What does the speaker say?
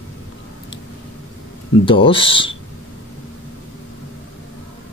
2.